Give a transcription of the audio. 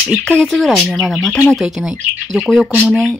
1ヶ月ぐらいね、まだ待たなきゃいけない。横横のね、